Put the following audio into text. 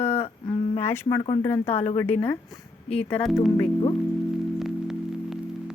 Mash ಮಾಡ್ಕೊಂಡಿರೋಂಥ ಆಲೂಗಡ್ಡಿನ ಈ ಥರ ತುಂಬಬೇಕು.